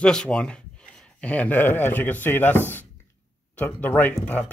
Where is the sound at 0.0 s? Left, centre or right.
Centre.